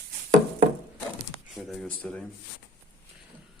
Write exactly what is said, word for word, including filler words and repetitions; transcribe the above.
Şöyle göstereyim.